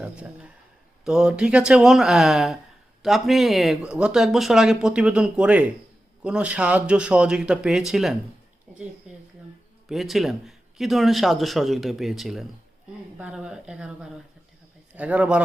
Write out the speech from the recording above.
আচ্ছা, তো ঠিক আছে বোন, তো আপনি গত এক বছর আগে প্রতিবেদন করে কোনো সাহায্য সহযোগিতা পেয়েছিলেন? জি, পেয়েছিলাম। পেয়েছিলেন? কি ধরনের সাহায্য সহযোগিতা পেয়েছিলেন? 11-12 হাজার টাকা পাইছিলাম। 11-12।